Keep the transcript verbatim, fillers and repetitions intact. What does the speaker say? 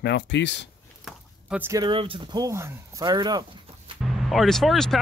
Mouthpiece. Let's get her over to the pool and fire it up. All right, as far as power.